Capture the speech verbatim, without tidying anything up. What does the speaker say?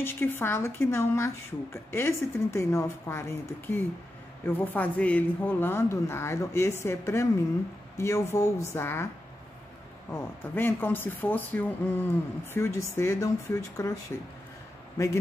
Gente que fala que não machuca. Esse trinta e nove quarenta aqui, eu vou fazer ele enrolando o nylon. Esse é pra mim e eu vou usar, ó, tá vendo? Como se fosse um, um fio de seda, um fio de crochê.